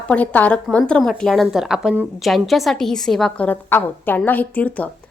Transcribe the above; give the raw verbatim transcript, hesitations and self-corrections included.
आपण हे तारक मंत्र म्हटल्यानंतर आपण ज्यांच्यासाठी ही सेवा करत आहोत त्यांना हे तीर्थ.